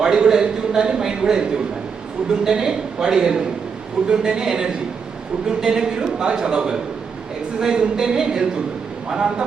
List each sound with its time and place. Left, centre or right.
0.0 s a man's voice: centre